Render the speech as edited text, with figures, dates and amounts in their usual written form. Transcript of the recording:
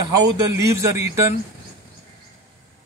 How the leaves are eaten.